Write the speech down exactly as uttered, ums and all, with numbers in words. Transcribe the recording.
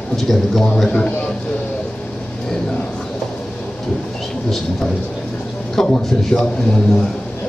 Once again, the Gone record. And uh, just listen, a couple more to finish up, and then uh,